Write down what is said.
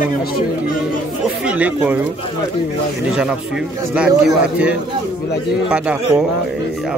Moun ki fofile kò yo, deja n ap swiv, lage yo atè, pa dakò.